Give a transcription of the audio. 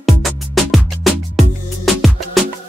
(no speech)